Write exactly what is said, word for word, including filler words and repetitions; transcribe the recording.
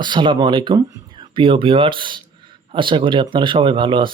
আসসালামু আলাইকুম প্রিয় ভিউয়ার্স, আশা করি আপনারা সবাই ভালো আছেন।